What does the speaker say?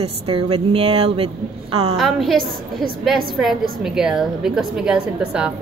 Sister, with Miel, with His best friend is Miguel because Miguel's into soccer.